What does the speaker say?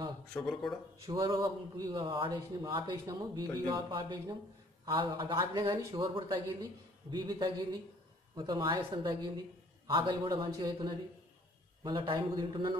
Sugar కూడా? Sugar ఆడేసినాము, ఆపేసినాము, BP ఆపేసినాము. అది ఆపినా కానీ షుగర్ కూడా తగ్గింది, బీపీ తగ్గింది, మొత్తం ఆయాసం తగ్గింది, ఆకలి కూడా మంచిగా అవుతున్నది. మళ్ళీ టైంకు తింటున్నాను.